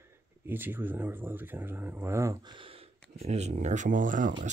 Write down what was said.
Each equals the number of loyalty counters on it. Wow. You just nerf them all out. That's